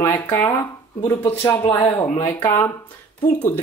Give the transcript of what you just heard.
Mléka, budu potřebovat vlahého mléka, půlku.